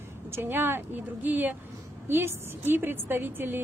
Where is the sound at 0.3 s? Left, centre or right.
Right.